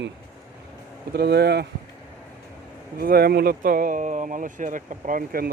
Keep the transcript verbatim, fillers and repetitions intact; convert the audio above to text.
Putrajaya Putrajaya মূলত মালয়েশিয়ার একটা প্রাণ কেন্দ্র।